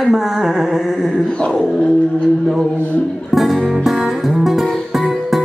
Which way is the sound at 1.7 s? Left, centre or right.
Left.